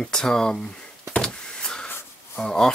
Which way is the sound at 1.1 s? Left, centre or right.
Centre.